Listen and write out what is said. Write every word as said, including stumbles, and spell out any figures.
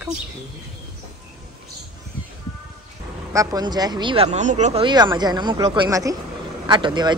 બાપુને જાય વિવામાં, અમુક લોકો વિવામાં જાય ને અમુક લોકો એમાંથી આટો દેવા.